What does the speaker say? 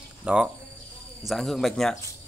Đó, dáng hương bạch nhạn.